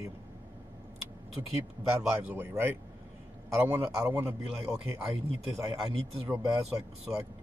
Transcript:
To keep bad vibes away, right? I don't want to be like, okay, I need this, I need this real bad, so I.